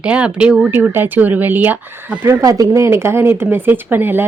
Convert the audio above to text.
அப்படியே ஊட்டி விட்டாச்சு ஒரு வழியாக. அப்புறம் பார்த்தீங்கன்னா எனக்காக நேற்று மெசேஜ் பண்ண.